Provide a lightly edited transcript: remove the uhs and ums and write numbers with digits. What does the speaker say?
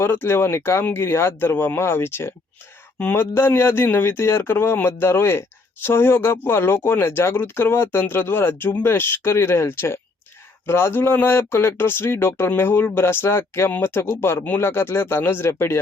પરત લેવાની કામગીરી હાથ ધરવામાં આવી છે. મતદાન યાદી નવી તૈયાર કરવા મતદારોએ સહયોગ આપવા લોકોને જાગૃત કરવા તંત્ર દ્વારા ઝુંબેશ કરી રહેલ છે. રાજુલા નાયબ collector Shri doctor Mehul બ્રાસરા camp મથક ઉપર મુલાકાત લેતા નજરે પડ્યા.